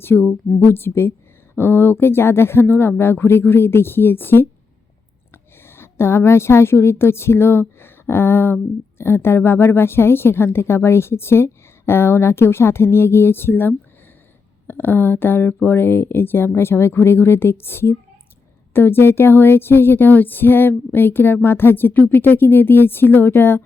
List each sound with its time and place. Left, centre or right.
0.0 s a woman's voice: left
5.6 s a woman's voice: left